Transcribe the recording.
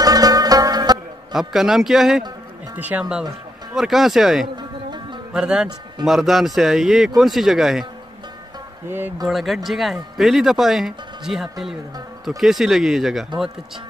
आपका नाम क्या है? एहतिशाम बाबर। और कहाँ से आए? मर्दान से। मर्दान से आए। ये कौन सी जगह है? ये घोड़ाघाट जगह है। पहली दफ़ा आए हैं? जी हाँ, पहली दफ़ा। तो कैसी लगी ये जगह? बहुत अच्छी।